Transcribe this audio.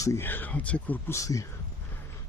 Оце корпуси.